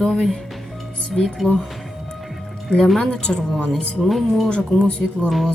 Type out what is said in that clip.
Світло. Для мене червоний, ну, може, комусь світло.